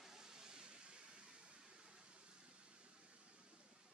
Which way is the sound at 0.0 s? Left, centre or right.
Centre.